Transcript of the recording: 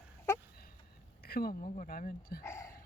그만 먹어, 라면 좀.